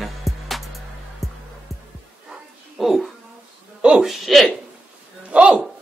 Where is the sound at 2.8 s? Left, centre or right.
Centre.